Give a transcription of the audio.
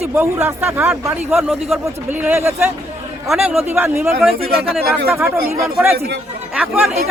বহু রাস্তাঘাট, বাড়িঘর, নদীগর্ভ বিলীন হয়ে গেছে। অনেক নদী বাঁধ নির্মাণ করেছি, এখানে রাস্তাঘাটও নির্মাণ করেছি। এখন।